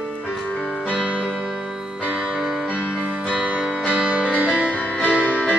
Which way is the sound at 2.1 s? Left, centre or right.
Centre.